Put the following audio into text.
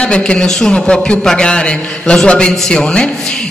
Perché nessuno può più pagare la sua pensione.